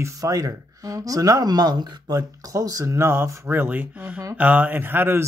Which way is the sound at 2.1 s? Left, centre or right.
Right.